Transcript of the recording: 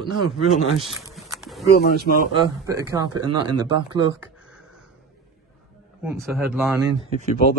But no, real nice motor. Bit of carpet and that in the back, look. Wants a headlining if you bother.